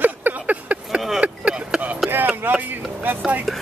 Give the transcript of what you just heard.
Damn, no, you, that's like.